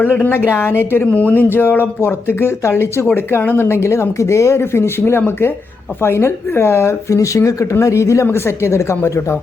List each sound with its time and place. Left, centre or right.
0.0 s speech: left